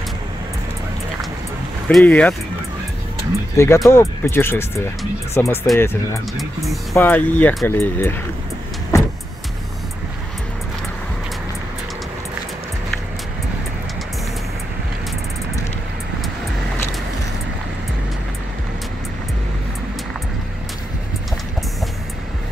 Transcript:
Привет! Ты готова к путешествию самостоятельно? Поехали!